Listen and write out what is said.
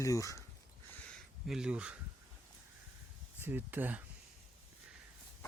Велюр. Велюр цвіте.